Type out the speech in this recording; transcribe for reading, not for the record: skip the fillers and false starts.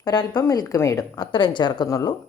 ഒരല്പം മിൽക്ക് മെയ്ഡും അത്രയും ചേർക്കുന്നുള്ളൂ.